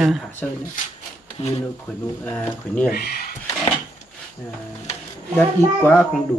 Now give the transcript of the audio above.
Hạ Sơn ấy, như nó khỏi niên. Đất ít quá không đủ.